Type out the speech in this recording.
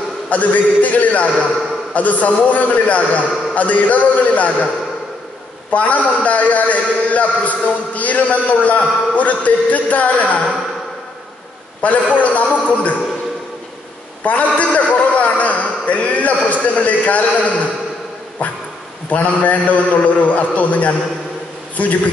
അത് വ്യക്തികളിലാകാം, അത് സമൂഹങ്ങളിലാകാം, അത് ഇടവകളിലാകാം. പണമുണ്ടായാൽ എല്ലാ പ്രശ്നവും തീരുമെന്നുള്ള ഒരു തെറ്റിദ്ധാരണ പലപ്പോഴും നമുക്കുണ്ട്. പണത്തിന്റെ കുറവാണ് എല്ലാ പ്രശ്നങ്ങളുടെയും കാരണമെന്ന്. പണം വേണ്ടെന്നുള്ളൊരു അർത്ഥമൊന്നും ഞാൻ സൂചിപ്പിക്കും.